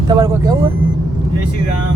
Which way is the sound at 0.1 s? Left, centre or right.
Centre.